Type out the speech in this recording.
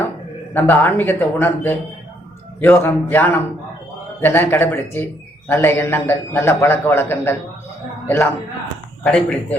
நம்ம ஆன்மீகத்தை உணர்ந்து யோகம், தியானம் இதெல்லாம் கடைபிடித்து நல்ல எண்ணங்கள், நல்ல பழக்க வழக்கங்கள் எல்லாம் கடைபிடித்து.